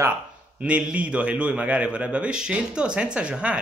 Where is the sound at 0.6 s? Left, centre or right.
Centre.